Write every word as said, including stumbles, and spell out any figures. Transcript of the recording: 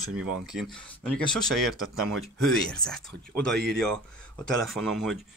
Hogy mi van kint. Mondjuk ezt sose értettem, hogy hőérzet, hogy odaírja a telefonom, hogy.